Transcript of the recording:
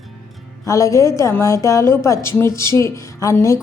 అలాగే టమాటాలు, పచ్చిమిర్చి అన్నీ.